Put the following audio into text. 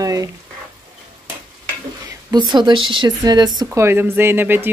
Ay. Bu soda şişesine de su koydum. Zeynep'e.